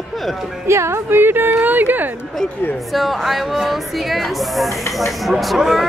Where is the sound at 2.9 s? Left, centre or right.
Centre.